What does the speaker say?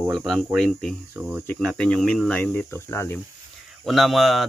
Wala palang kuryente. So check natin yung main line dito sa lalim. Una mga